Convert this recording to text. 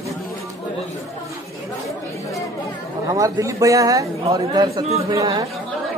और हमारे दिलीप भैया हैं और इधर सतीश भैया हैं।